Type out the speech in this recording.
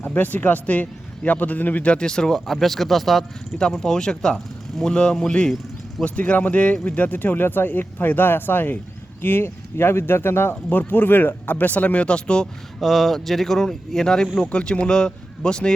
अभ्यासिका असते. या पद्धतीने विद्यार्थी सर्व अभ्यास करत असतात. इथं आपण पाहू शकता, मुलं मुली वसतिगृहामध्ये विद्यार्थी ठेवल्याचा एक फायदा असा आहे की या विद्यार्थ्यांना भरपूर वेळ अभ्यासाला मिळत असतो, जेणेकरून येणारी लोकलची मुलं बसने.